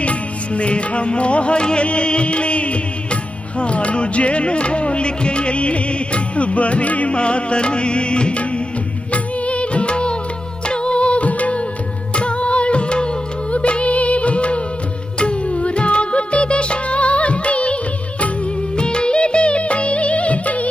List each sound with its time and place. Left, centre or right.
0.0 s music: left
18.8 s music: left